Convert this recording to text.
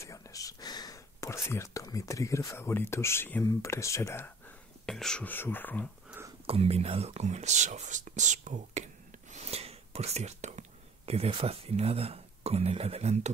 Por cierto, mi trigger favorito siempre será el susurro combinado con el soft spoken. Por cierto, quedé fascinada con el adelanto.